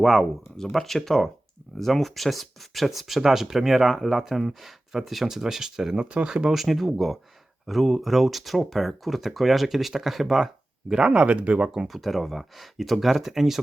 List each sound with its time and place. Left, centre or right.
0.0 s speech: centre
6.1 s speech: right
6.5 s speech: centre; by 11.7 s right
11.7 s speech: centre